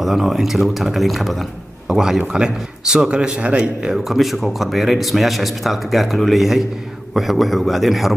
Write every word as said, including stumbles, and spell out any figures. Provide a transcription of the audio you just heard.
Badan oo intii lagu talagalay in ka badan lagu hayo kale. Sidoo kale shaharay commissionka uu kormeeray dhismayaasha cisbitaalka gaarka loo leeyahay, wuxuu wuxuu ogaaday in xarumo.